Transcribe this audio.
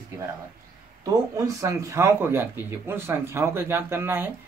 के बराबर। तो उन संख्याओं को ज्ञात कीजिए, उन संख्याओं को ज्ञात करना है।